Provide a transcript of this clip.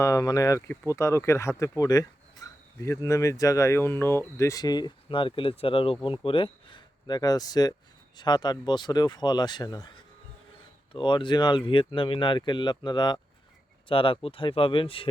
মানে আর কি প্রতারকের হাতে পড়ে ভিয়েতনামের জায়গায় অন্য দেশি নারকেলের চারা রোপণ করে দেখা যাচ্ছে 7-8 বছরেও ফল আসে না। তো অরিজিনাল ভিয়েতনামি নারকেল আপনারা চারা কোথায় পাবেন?